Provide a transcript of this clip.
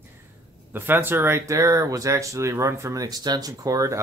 The fencer right there was actually run from an extension cord.